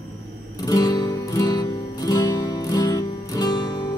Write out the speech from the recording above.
(no speech)